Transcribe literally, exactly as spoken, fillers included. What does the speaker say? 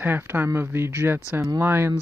Halftime of the Jets and Lions.